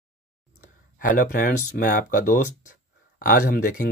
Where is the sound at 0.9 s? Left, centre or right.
Left.